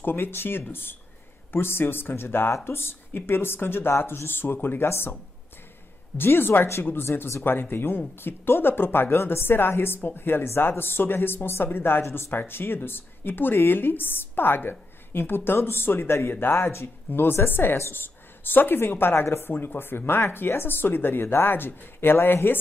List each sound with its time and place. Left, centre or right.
0.0 s speech: left
6.1 s speech: left
7.2 s speech: left
7.5 s speech: left